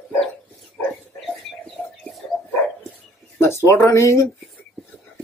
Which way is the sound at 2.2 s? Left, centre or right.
Centre.